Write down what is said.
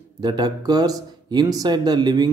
that occurs inside the living.